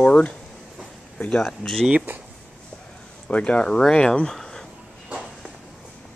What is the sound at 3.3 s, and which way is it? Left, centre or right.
Speech, left.